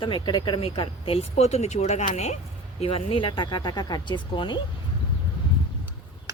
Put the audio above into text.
ఎక్కడెక్కడ మీకు తెలిసిపోతుంది చూడగానే. ఇవన్నీ ఇలా టకా టకా కట్ చేసుకొని.